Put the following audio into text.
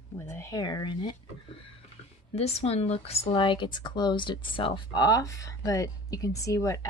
with a hair in it. This one looks like it's closed itself off, but you can see what